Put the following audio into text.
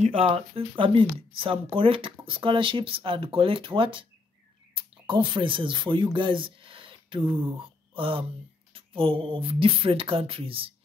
I mean, some correct scholarships and correct what? Conferences for you guys to of different countries.